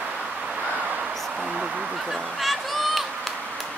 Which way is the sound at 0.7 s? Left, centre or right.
Right.